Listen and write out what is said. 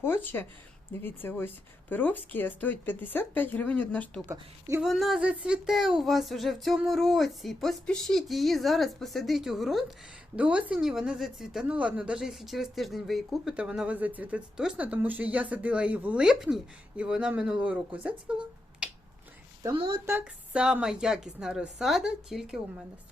Хоче. Дивіться, ось перовський стоїть 55 гривень одна штука. І вона зацвіте у вас уже в цьому році. Поспішіть її зараз посадити у ґрунт, до осені вона зацвіте. Ну ладно, навіть якщо через тиждень ви її купите, вона у вас зацвіте точно, тому що я садила її в липні, і вона минулого року зацвіла. Тому так сама якісна розсада тільки у мене.